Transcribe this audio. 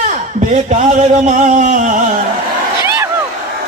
ಬೇಕಾದಾಗ ಮಾವ.